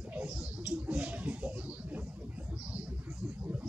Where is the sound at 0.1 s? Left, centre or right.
Right.